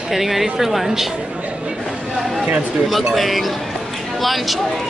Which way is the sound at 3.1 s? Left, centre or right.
Centre.